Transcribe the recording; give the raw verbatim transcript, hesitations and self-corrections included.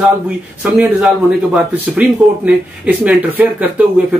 हुई। असम्बलियाँ डिसॉल्व होने के बाद फिर सुप्रीम कोर्ट ने इसमें इंटरफेयर करते हुए फिर।